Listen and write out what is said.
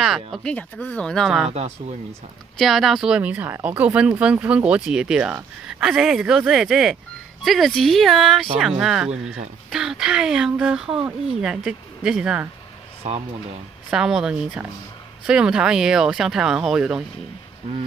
啊，我跟你讲，这个是什么，你知道吗？加拿大数位迷彩。加拿大数位迷彩，哦，够分国籍的对啊。啊，这个是啊，像啊。数位迷彩。大太阳的后裔来，这是啥？沙漠的。沙漠的迷彩。所以我们台湾也有像太阳后裔的东西。嗯。